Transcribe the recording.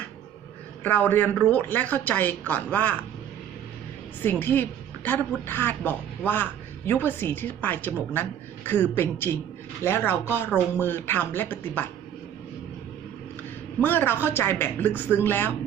เราเรียนรู้และเข้าใจก่อนว่า สิ่งที่ท่านพุทธทาสบอกว่ายุพสีที่ปลายจมูกนั้นคือเป็นจริง และเราก็ลงมือทำและปฏิบัติ เมื่อเราเข้าใจแบบลึกซึ้งแล้ว